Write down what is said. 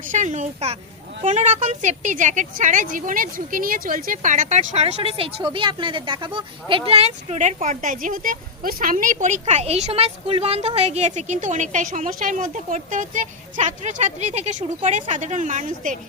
নৌকা কোনো রকম সেফটি জ্যাকেট ছাড়া জীবনের ঝুঁকি নিয়ে চলছে পারাপার। সরাসরি সেই ছবি আপনাদের দেখাবো হেডলাইন্স টুডের পর্দায়। যেহেতু ওই সামনেই পরীক্ষা, এই সময় স্কুল বন্ধ হয়ে গিয়েছে, কিন্তু অনেকটাই সমস্যার মধ্যে পড়তে হচ্ছে ছাত্রছাত্রী থেকে শুরু করে সাধারণ মানুষদের।